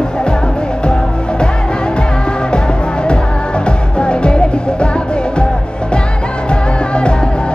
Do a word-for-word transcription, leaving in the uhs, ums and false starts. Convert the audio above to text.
चलावेगा। ला ला ला ला ला ला, गाड़ी मेरे ही तू गावेगा। ला ला ला।